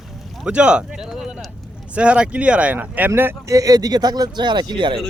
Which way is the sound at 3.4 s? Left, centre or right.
Right.